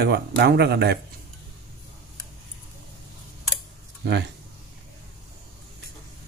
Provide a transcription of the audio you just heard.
Các bạn đóng rất là đẹp. Rồi.